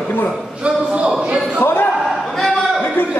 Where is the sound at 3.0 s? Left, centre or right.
Left.